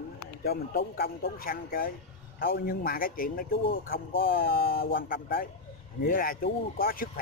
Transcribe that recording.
Cho mình tốn công tốn xăng chơi thôi. Nhưng mà cái chuyện đó chú không có quan tâm tới, nghĩa là chú có sức khỏe.